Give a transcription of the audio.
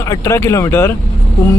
18 kilometre.